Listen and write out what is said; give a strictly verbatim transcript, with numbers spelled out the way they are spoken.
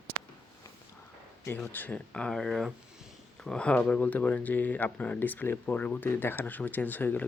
এই হচ্ছে। আর আবার বলতে পারেন যে আপনার ডিসপ্লে পরবর্তীতে দেখানোর সময় চেঞ্জ হয়ে গেল।